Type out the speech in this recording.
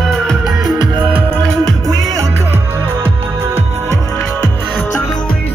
And on we'll go. Through the